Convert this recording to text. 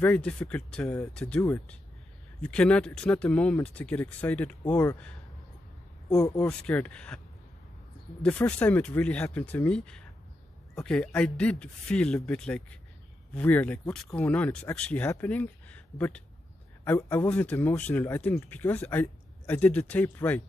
Very difficult to do it. You cannot, it's not the moment to get excited or scared. The first time it really happened to me, okay, I did feel a bit like weird, like what's going on? It's actually happening, but I wasn't emotional. I think because I did the tape right.